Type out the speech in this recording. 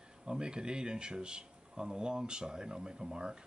I'll make it 8 inches on the long side. I'll make a mark.